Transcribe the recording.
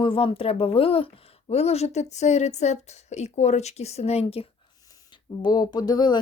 Вам треба виложити цей рецепт ікорочки синеньких, бо подивилася.